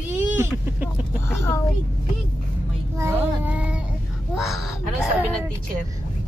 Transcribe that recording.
Big! Big, big, big. Oh my God. Ano sabi ng teacher?